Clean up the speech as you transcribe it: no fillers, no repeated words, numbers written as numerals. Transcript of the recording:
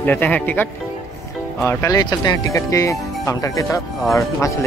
लेते हैं टिकट और पहले चलते हैं टिकट के काउंटर की तरफ और वहाँ से।